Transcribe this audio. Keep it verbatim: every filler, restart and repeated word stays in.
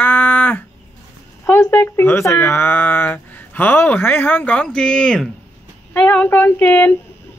啊？好食。好食啊！好，喺香港見。喺香港見。